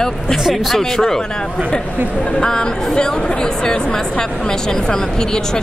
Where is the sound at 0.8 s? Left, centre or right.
Centre.